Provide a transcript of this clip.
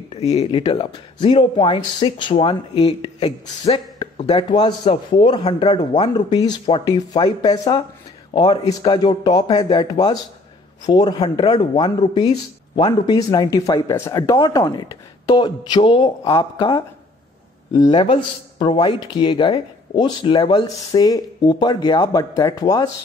ये little up 0.618 exact, that was 401 rupees 45 पैसा, और इसका जो टॉप है that was 401 rupees 1 rupees 95 paisa, dot on it. तो जो आपका लेवल्स प्रोवाइड किए गए उस लेवल से ऊपर गया, but that was.